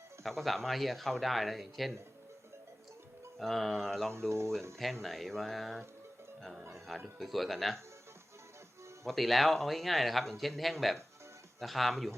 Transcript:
ครับก็สามารถที่จะเข้าได้นะอย่างเช่น ลองดูอย่างแท่งไหนว่า หาดูสวยๆกันนะ ปกติแล้วเอาง่ายๆนะครับ อย่างเช่นแท่งแบบ ราคามาอยู่